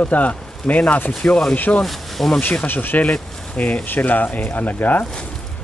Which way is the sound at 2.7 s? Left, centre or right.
Left.